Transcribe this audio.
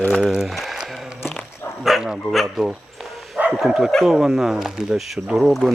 Вона була укомплектована, дещо дороблена.